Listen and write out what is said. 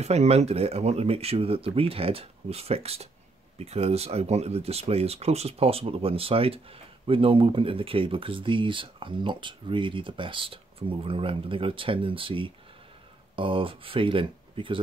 If I mounted it, I wanted to make sure that the readhead was fixed, because I wanted the display as close as possible to one side with no movement in the cable, because these are not really the best for moving around and they've got a tendency of failing, because